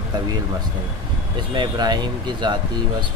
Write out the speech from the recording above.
तवील मसनवी। इसमें इब्राहीम की ज़ाती वस्फ़।